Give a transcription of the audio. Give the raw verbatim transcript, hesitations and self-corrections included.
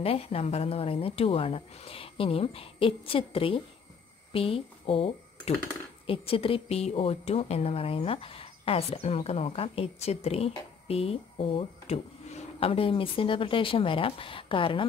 Number എന്ന് പറയുന്നത് to ആണ്. ഇനിയും H three P O two H three P O two എന്ന് പറയുന്ന ആസിഡ് നമുക്ക് നോക്കാം. H three P O two അവിടെ മിസ്ഇൻറ്റർപ്രിട്ടേഷൻ വരാം, കാരണം.